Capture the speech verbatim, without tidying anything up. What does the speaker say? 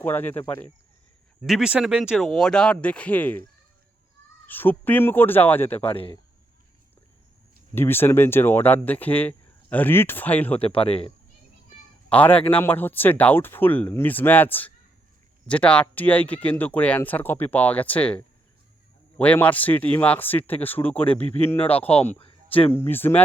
করা যেতে পারে। ডিভিশন বেঞ্চের অর্ডার দেখে সুপ্রিম কোর্ট যাওয়া যেতে পারে। ডিভিশন বেঞ্চের অর্ডার দেখে রিট ফাইল হতে পারে। আর এক নাম্বার হচ্ছে ডাউটফুল মিসম্যাচ, যেটা আরটিআইকে কেন্দ্র করে অ্যান্সার কপি পাওয়া গেছে, ওএমআর শিট, ইমার্ক শিট থেকে শুরু করে বিভিন্ন রকম যে মিসম্যাচ।